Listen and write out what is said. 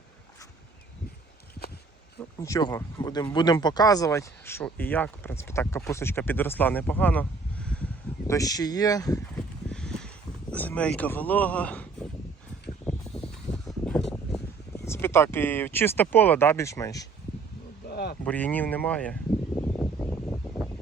Ну, нічого, будемо показувати, що і як. В принципі, так капусточка підросла непогано. Дощі є, земелька волога. В принципі, так, і чисте поле, да, більш-менш. Ну да. Бур'янів немає.